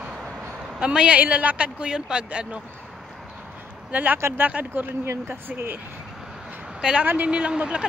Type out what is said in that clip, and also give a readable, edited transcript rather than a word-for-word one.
Mamaya ilalakad ko yun pag ano. Lalakad-lakad ko rin yun kasi kailangan din nilang maglakad.